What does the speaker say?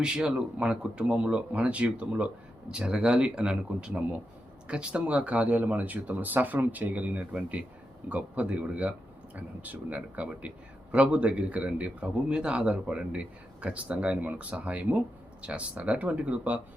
విషయాలు మన కుటుంబంలో, మన జీవితంలో జరగాలి అని అనుకుంటున్నామో ఖచ్చితంగా కార్యాలు మన జీవితంలో సఫలం చేయగలిగినటువంటి గొప్ప దేవుడిగా ఆయన ఉంచి ఉన్నాడు. కాబట్టి ప్రభు దగ్గరికి రండి, ప్రభు మీద ఆధారపడండి, ఖచ్చితంగా ఆయన మనకు సహాయము చేస్తాడు. అటువంటి కృప.